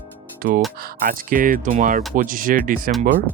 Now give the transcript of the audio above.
তো আজকে তোমার 25শে ডিসেম্বর।